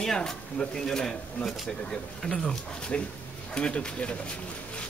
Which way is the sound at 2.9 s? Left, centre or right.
Left.